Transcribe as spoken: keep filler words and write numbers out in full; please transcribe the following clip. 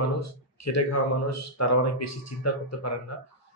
মানুষ, খেটে খাওয়া মানুষ, তারা অনেক বেশি চিন্তা করতে পারেন না।